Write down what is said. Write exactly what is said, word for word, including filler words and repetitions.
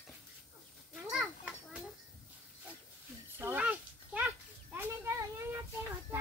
Nắng.